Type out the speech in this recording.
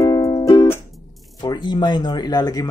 For E minor, ilalagay mo